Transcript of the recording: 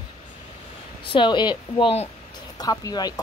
So it won't copyright.